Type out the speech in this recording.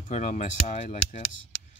Put it on my side like this.